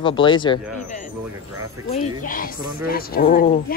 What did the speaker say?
A blazer. Yeah, with like a graphic tee. Wait, yes. Put under it. Oh.